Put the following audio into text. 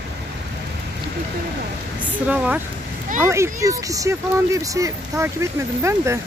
Sıra var. Ama ilk 100 kişiye falan diye bir şey takip etmedim ben de.